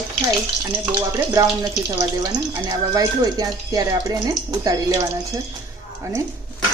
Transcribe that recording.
થાય અને બહુ આપણે બ્રાઉન નથી થવા દેવાના અને આવા વ્હાઈટ હોય ત્યારે આપણે એને ઉતારી લેવાના છે. અને